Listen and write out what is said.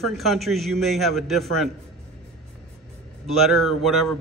Different countries, you may have a different letter or whatever.